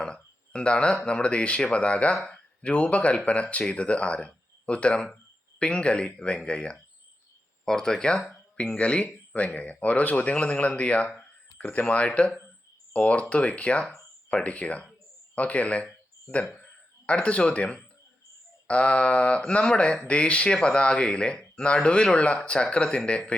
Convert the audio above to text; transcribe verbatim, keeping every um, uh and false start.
എന്താണ്? നമ്മുടെ ദേശീയ പതാക രൂപകൽപ്പന ചെയ്തത് ആര്? ഉത്തരം പിംഗലി വെങ്കയ്യ. ഓർത്ത് വയ്ക്കുക, പിംഗലി വെങ്കയ്യ. ഓരോ ചോദ്യങ്ങളും നിങ്ങൾ എന്ത് ചെയ്യുക? കൃത്യമായിട്ട് ഓർത്തു വെക്കുക, പഠിക്കുക. ഓക്കെ അല്ലേ? Then അടുത്ത ചോദ്യം, നമ്മുടെ ദേശീയ പതാകയിലെ നടുവിലുള്ള ചക്രത്തിന്റെ.